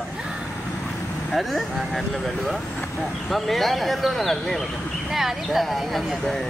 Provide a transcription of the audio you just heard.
හරිද? ආ හැරිලා බැලුවා. මම මේ අතින් ඇල්ලුවා නම් හරි නේ මචං. නෑ අනිත් අතේ හරියන්නේ. බෑ.